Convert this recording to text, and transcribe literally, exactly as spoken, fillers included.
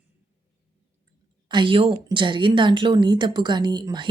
అయ్యో, జరిగిన దాంట్లో నీ తప్పు కానీ మహి.